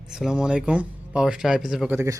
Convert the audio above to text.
আসসালামু আলাইকুম, পাওয়ার স্টার আইপিএসের পক্ষ থেকে।